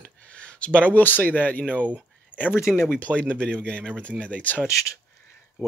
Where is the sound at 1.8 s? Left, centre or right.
Right.